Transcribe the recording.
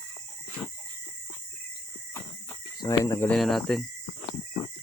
So ngayon, tanggalin na natin.